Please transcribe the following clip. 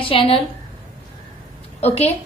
Channel. Okay.